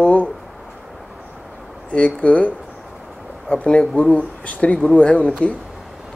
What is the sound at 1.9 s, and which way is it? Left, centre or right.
Speech, left.